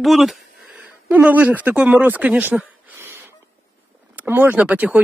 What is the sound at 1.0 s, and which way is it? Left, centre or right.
Speech, right.